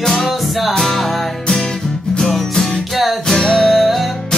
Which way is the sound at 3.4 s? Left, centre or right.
Centre.